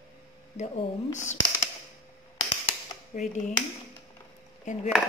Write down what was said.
The ohms reading, and we are